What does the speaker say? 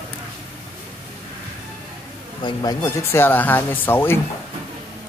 Vành bánh của chiếc xe là 26 inch.